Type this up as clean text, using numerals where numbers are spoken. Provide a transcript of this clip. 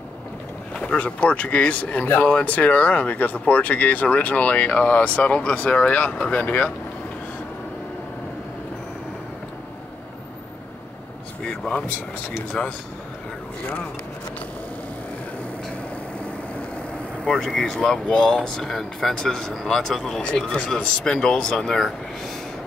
There's a Portuguese influence here because the Portuguese originally settled this area of India. Speed bumps, excuse us. There we go. And the Portuguese love walls and fences and lots of little spindles on their